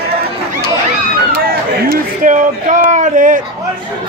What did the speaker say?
You still got it.